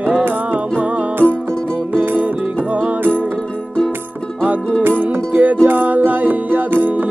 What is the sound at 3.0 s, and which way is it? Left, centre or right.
Music, right.